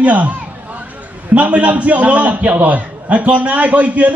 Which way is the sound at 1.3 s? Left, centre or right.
Right.